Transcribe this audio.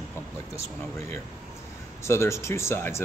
Pump like this one over here. So there's two sides.